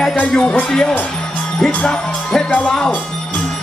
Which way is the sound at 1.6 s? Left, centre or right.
Centre.